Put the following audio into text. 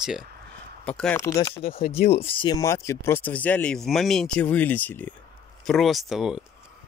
Пока я туда-сюда ходил, все матки просто взяли и в моменте вылетели. Просто вот.